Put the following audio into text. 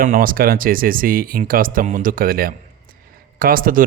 నమస్కారం చేసేసి ఇంకాస్త ముందుకు కదిలాం. కాస్త దూరం.